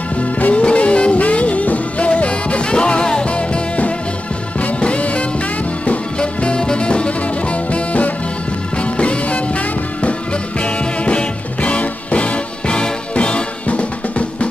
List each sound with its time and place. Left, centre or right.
0.2 s music: left
10.6 s music: left